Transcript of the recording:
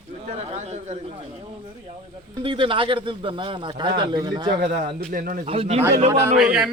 దిగితే నాకెడ తెలుద్దన్నా, నా కాగితాలు లేవన్నా. ఇచ్చావు కదా, అందులో ఎన్నో.